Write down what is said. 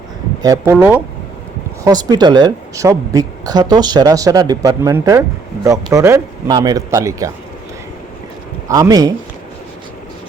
Apollo হসপিটালের সব বিখ্যাত সেরা সেরা ডিপার্টমেন্টের ডক্টরের নামের তালিকা। আমি।